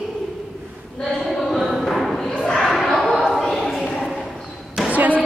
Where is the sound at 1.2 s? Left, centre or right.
Centre.